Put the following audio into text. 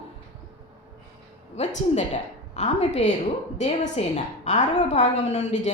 వచ్చిందట. ఆమె పేరు దేవసేన. ఆరవ భాగం నుండి.